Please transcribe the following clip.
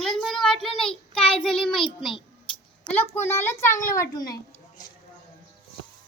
म्हणून वाटलं नाही, काय झाले माहीत नाही. मला कोणाला चांगलं वाटू नये.